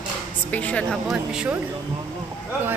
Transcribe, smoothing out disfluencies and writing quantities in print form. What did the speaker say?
Special ହେବ episode.